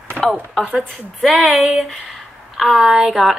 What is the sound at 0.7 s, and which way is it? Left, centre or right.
A woman's voice, centre.